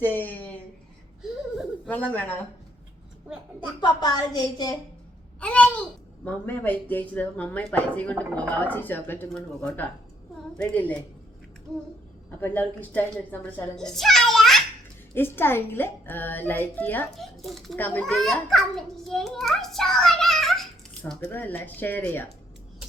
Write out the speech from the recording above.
വെള്ളം വേണോ? ഇപ്പൊ അപ്പ ആര് ജയിച്ചേ? മമ്മയെ ജയിച്ചത്. മമ്മയെ പൈസയും കൊണ്ട് പോവാ, വാവച്ചി ചോക്ലേറ്റും കൊണ്ട് പോകാം കേട്ടോ. റെഡി അല്ലേ? അപ്പൊ എല്ലാവർക്കും ഇഷ്ടമായി നമ്മുടെ ചലഞ്ച്? ഇഷ്ടമായെങ്കിൽ ലൈക്ക് ചെയ്യുക, കമന്റ് ചെയ്യുക, സ്വാഗതമല്ല, ഷെയർ ചെയ്യുക.